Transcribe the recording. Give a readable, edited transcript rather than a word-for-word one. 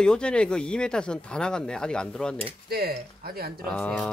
요전에 그 2m 선 다 나갔네. 아직 안 들어왔네. 네, 아직 안 들어왔어요.